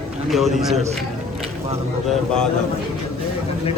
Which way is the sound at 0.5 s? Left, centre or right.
Right.